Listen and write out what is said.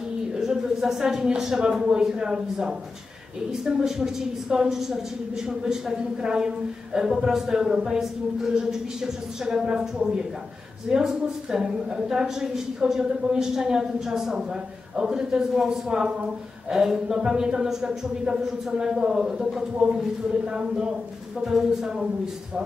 I żeby w zasadzie nie trzeba było ich realizować. I z tym byśmy chcieli skończyć, no chcielibyśmy być takim krajem po prostu europejskim, który rzeczywiście przestrzega praw człowieka. W związku z tym, także jeśli chodzi o te pomieszczenia tymczasowe, okryte złą sławą, no pamiętam na przykład człowieka wyrzuconego do kotłowni, który tam no, popełnił samobójstwo.